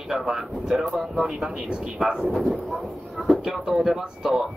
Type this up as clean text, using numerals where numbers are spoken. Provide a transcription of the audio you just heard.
側0番乗り場に着きます。京都を出ますと。